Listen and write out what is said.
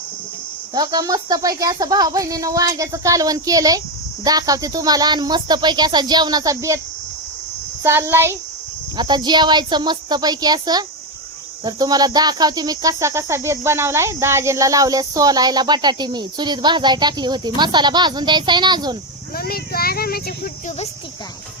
हो का, मस्त पैकी असं भाऊ बहिणीनं वांग्याचं कालवण केलंय, दाखवते तुम्हाला. आणि मस्त पैकी असा जेवणाचा बेत चाललाय, आता जेवायचं मस्त पैकी असं. तर तुम्हाला दाखवते मी कसा कसा बेत बनवलाय. दाजींला लावल्या सोलायला बटाटे, मी चुलीत भाजाय टाकली होती. मसाला भाजून द्यायचा आहे ना अजून. मम्मी, तू आरामाच्या खुर्ची बसती का?